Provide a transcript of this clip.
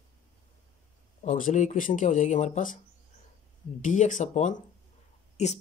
Auxiliary equation क्या हो जाएगी हमारे पास, dx upon इस।